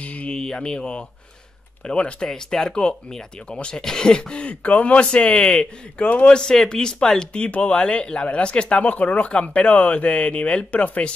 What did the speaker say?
Amigo. Pero bueno, este arco, mira, tío, cómo se pispa el tipo, ¿vale? La verdad es que estamos con unos camperos de nivel profesional.